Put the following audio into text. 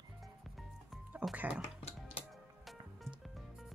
Okay.